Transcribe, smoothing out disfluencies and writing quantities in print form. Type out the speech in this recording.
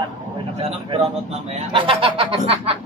Sana brown out mamaya.